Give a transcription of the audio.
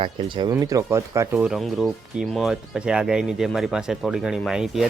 રાખેલ છે. હવે મિત્રો, કદ કાઠું, રંગરૂપ, કિંમત, પછી આ ગાયની જે મારી પાસે થોડી ઘણી માહિતી.